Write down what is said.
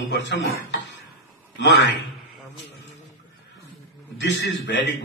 पर्छ। म आएँ। This is very.